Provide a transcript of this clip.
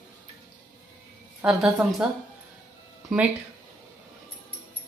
अर्धा चमचा मीठ.